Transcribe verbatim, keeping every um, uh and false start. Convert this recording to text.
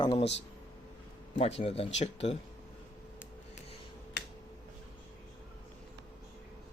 Kanımız makineden çıktı.